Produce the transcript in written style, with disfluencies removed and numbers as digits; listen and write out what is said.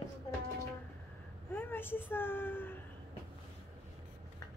아이, 맛있어.